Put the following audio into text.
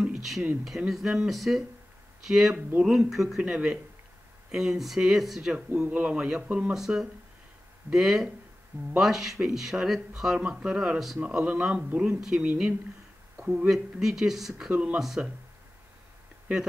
İçinin temizlenmesi. C. Burun köküne ve enseye sıcak uygulama yapılması. D. Baş ve işaret parmakları arasına alınan burun kemiğinin kuvvetlice sıkılması. Evet.